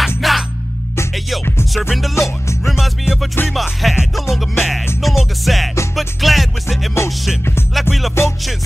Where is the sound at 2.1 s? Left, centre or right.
Left.